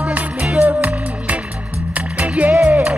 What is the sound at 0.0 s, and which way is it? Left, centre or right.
Music, right.